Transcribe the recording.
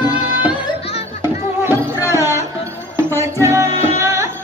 Putra.